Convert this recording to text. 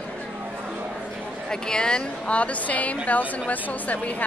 Again, all the same bells and whistles that we